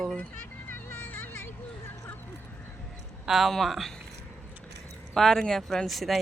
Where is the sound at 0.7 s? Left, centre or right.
Left.